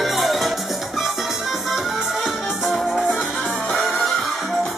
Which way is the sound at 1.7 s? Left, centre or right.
Centre.